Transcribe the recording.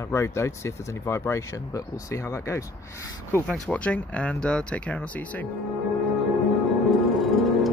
Road though to see if there's any vibration, but we'll see how that goes. Cool, thanks for watching, and take care, and I'll see you soon.